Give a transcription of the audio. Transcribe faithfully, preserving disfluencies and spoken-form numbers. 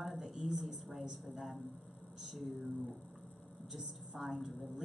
One of the easiest ways for them to just find relief.